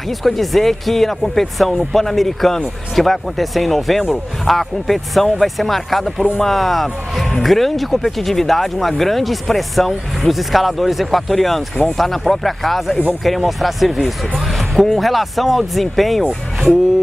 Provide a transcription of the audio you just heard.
Arrisco a dizer que na competição no Pan-Americano, que vai acontecer em novembro, a competição vai ser marcada por uma grande competitividade, uma grande expressão dos escaladores equatorianos, que vão estar na própria casa e vão querer mostrar serviço. Com relação ao desempenho, o